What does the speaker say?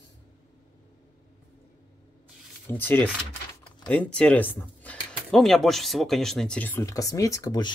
Интересно. Интересно. Но меня больше всего, конечно, интересует косметика. Больше.